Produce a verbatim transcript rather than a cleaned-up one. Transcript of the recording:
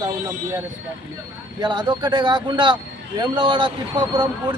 ఉన్నాం బీఆర్ఎస్ పార్టీని. ఇలా అదొక్కటే కాకుండా వేములవాడ, తిప్పాపురం.